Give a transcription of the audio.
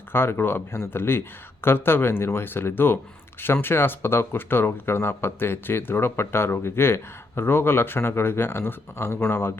ಅಧಿಕಾರಿಗಳು ಅಭಿಯಾನದಲ್ಲಿ ಕರ್ತವ್ಯ ನಿರ್ವಹಿಸಲಿದ್ದು, ಸಂಶಯಾಸ್ಪದ ಕುಷ್ಠರೋಗಿಗಳನ್ನು ಪತ್ತೆ ಹಚ್ಚಿ ದೃಢಪಟ್ಟ ರೋಗಿಗೆ ರೋಗ ಲಕ್ಷಣಗಳಿಗೆ ಅನುಗುಣವಾಗಿ.